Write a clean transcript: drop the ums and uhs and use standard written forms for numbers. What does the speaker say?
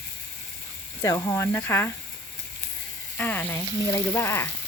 แจ่วฮ้อนนะคะ ไหน มีอะไรดูบ้างอ่ะ